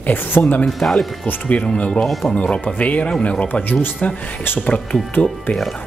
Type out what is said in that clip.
È fondamentale per costruire un'Europa, un'Europa vera, un'Europa giusta e soprattutto per